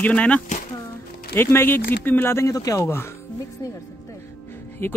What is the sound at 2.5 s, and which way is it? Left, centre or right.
Speech, left.